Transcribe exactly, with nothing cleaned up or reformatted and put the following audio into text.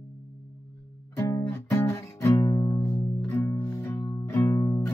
(no speech)